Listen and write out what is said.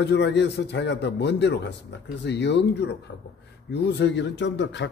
주라고 해서 자기가 더 먼 데로 갔습니다. 그래서 영주로 가고 유석이는 좀 더.